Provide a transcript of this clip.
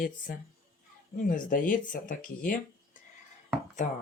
Ну, не здається, так і є. Так.